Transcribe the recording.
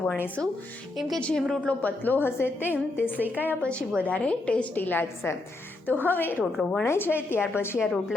વણીશું, કેમ કે જેમ રોટલો પતલો હશે તેમ તે શેકાયા પછી વધારે ટેસ્ટી લાગશે. તો હવે રોટલો વણાઈ જાય ત્યાર પછી આ રોટલા.